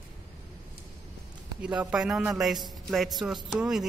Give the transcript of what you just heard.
ఇలా పైన ఉన్న లైట్స్ వస్తూ ఇది.